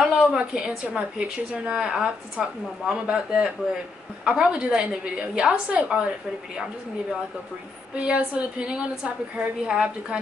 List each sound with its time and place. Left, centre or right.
0.0 s a man's voice: centre
7.9 s a man's voice: centre